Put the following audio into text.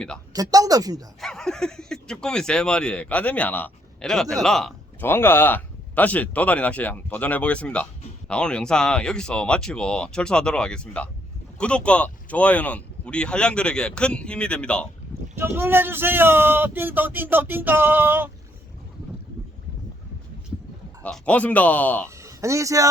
개똥도 없습니다. 쭈꾸미 세 마리에 까재미 하나. 이래가 될라. 조만간 다시 도다리 낚시 한번 도전해 보겠습니다. 자, 오늘 영상 여기서 마치고 철수하도록 하겠습니다. 구독과 좋아요는 우리 한량들에게 큰 힘이 됩니다. 좀 눌러주세요. 띵동 띵동 띵동. 아, 고맙습니다. 안녕히 계세요.